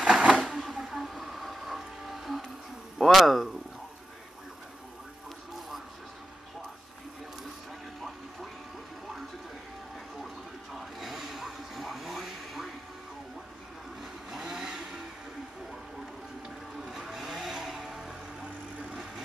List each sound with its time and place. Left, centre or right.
0.0 s a sound: centre
0.7 s music: centre
3.0 s speech: centre
10.2 s television: centre
14.4 s vehicle: right
16.8 s vehicle: centre
17.6 s music: centre
18.4 s vehicle: right